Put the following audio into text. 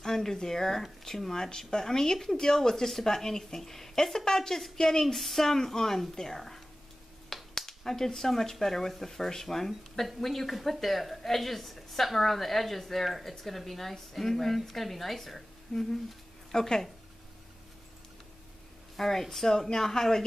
Under there too much, but I mean, you can deal with just about anything. It's about just getting some on there. I did so much better with the first one. But when you could put the edges, something around the edges there, it's going to be nice anyway. It's going to be nicer. Okay. All right, so now how do I